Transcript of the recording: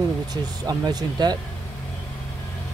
Which is I'm measuring that.